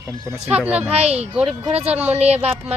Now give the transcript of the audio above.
কোনো চিন্তা ভাবনা? স্বপ্ন ভাই, গরিব ঘরে জন্ম নিয়ে বাপ মা।